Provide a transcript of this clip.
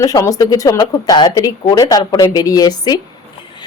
সমস্ত কিছু আমরা খুব তাড়াতাড়ি করে তারপরে বেরিয়ে এসেছি।